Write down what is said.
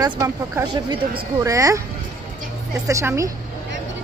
Teraz Wam pokażę widok z góry. Jesteś Ami?